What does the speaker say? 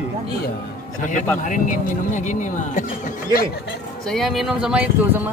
Iya. Saya kemarin minumnya gini, Mas. Gini. Saya minum sama itu, sama.